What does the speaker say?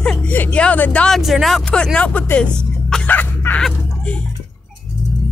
Yo, the dogs are not putting up with this.